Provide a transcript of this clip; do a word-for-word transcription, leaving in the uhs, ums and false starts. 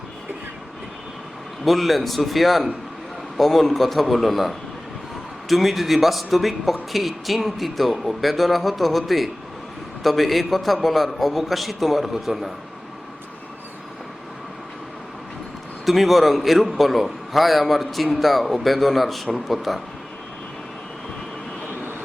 বললেন, সুফিয়ান, অমন কথা বলো না। তুমি যদি বাস্তবিক পক্ষেই চিন্তিত ও বেদনাহত হতে, তবে এ কথা বলার অবকাশই তোমার হতো না। তুমি বরং এরূপ বলো, হায় আমার চিন্তা ও বেদনার স্বল্পতা।